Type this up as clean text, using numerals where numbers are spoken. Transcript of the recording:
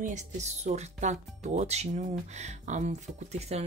Este sortat tot și nu am făcut extra.